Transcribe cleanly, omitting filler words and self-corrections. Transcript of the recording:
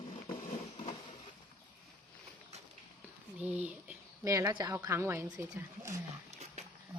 นี่ แม่ลาวจะเอาขังไว้จั่งซี้จ้ะ